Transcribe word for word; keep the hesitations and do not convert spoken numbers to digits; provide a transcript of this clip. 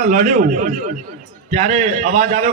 લડ્યું ત્યારે અવાજ આવ્યો.